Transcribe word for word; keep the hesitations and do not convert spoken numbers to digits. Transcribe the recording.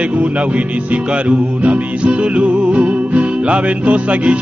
Guna winisi karuna mistulu, la ventosa.